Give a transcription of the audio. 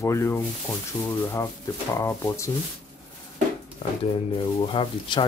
Volume control, you have the power button, and then we'll have the charge.